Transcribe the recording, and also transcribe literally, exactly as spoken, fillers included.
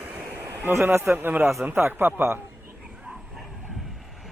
Może następnym razem. Tak, papa.